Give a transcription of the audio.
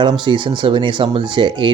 Malayalam season 7-നെ സംബന്ധിച്ച്.